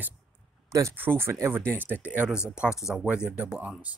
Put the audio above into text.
That's proof and evidence that the elders and apostles are worthy of double honors.